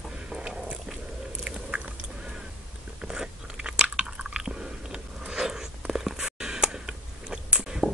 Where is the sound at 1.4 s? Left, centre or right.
Right.